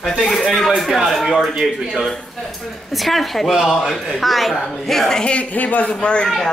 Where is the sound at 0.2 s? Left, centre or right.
Centre.